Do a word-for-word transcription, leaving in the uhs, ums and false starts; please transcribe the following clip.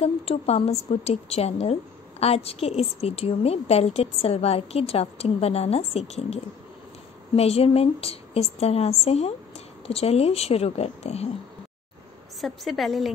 Welcome to Pama's boutique channel. आज के इस वीडियो में बेल्टेड सलवार की ड्राफ्टिंग बनाना सीखेंगे। मेजरमेंट इस तरह से है, तो चलिए शुरू करते हैं। सबसे पहले लेंगे।